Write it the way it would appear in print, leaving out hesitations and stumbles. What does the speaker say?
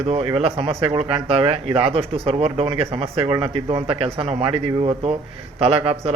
ಇವೆಲ್ಲ ಸಮಸ್ಯೆಗಳು ಕಾಣ್ತವೆ. ಇದಾದಷ್ಟು ಸರ್ವರ್ ಡೌನ್ಗೆ ಸಮಸ್ಯೆಗಳನ್ನ ತಿದ್ದುವಂಥ ಕೆಲಸ ನಾವು ಮಾಡಿದ್ದೀವಿ. ಇವತ್ತು ತಾಲೂಕು ಆಫೀಸಲ್ಲಿ.